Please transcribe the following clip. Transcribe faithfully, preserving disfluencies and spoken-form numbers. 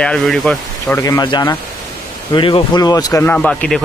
यार वीडियो को छोड़ के मत जाना, वीडियो को फुल वॉच करना। बाकी देखो।